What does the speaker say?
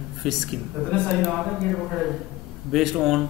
Fishkin. Based on.